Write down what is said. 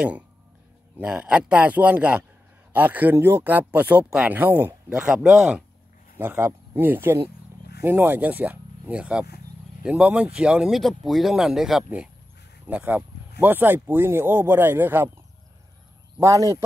นะ อัตราส่วนก็ขึ้นอยู่กับประสบการณ์เฮานะครับเด้อ นะครับ นี่เช่นน้อยๆ จังเสีย นี่ครับ เห็นบ่ มันเขียวนี่มีแต่ปุ๋ยทั้งนั้นเลยครับนี่ นะครับ บ่ใส่ปุ๋ยนี่ โอ้ บ่ได้เลยครับ บาดนี้